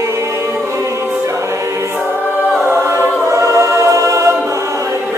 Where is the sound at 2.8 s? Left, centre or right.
Right.